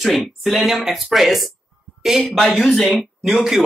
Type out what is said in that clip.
String, Selenium Express, it by using NuQL.